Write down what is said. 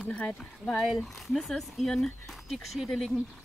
Weil Mrs. ihren dickschädeligen